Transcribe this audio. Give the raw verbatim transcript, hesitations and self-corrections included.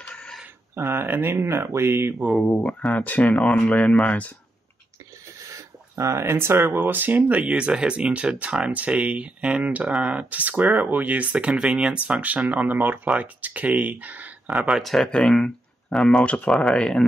Uh, and then we will uh, turn on learn mode. Uh, and so we'll assume the user has entered time t, and uh, to square it, we'll use the convenience function on the multiply key uh, by tapping uh, multiply and